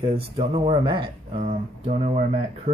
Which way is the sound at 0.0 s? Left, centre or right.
Right.